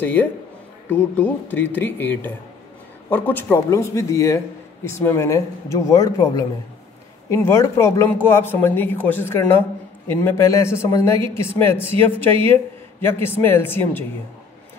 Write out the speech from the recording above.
ये 22338 है। और कुछ प्रॉब्लम्स भी दी है इसमें मैंने, जो वर्ड प्रॉब्लम है, इन वर्ड प्रॉब्लम को आप समझने की कोशिश करना। इनमें पहले ऐसे समझना है कि किस में HCF चाहिए या किस में LCM चाहिए।